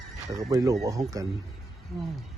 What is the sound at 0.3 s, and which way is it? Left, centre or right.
Speech, centre.